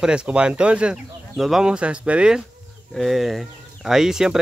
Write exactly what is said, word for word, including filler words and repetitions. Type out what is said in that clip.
Fresco, va, entonces nos vamos a despedir. Eh, ahí siempre.